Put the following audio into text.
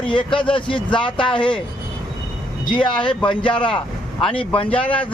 एकच अशी जात आहे जी आहे बंजारा आणि बंजारा.